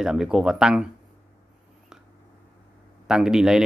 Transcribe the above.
Giảm echo và tăng tăng cái delay lên.